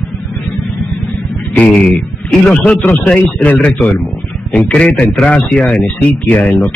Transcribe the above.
Y los otros 6 en el resto del mundo. En Creta, en Tracia, en Escitia, en los